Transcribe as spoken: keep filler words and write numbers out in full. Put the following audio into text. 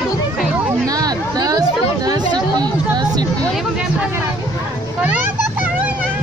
ना, दस the city the city.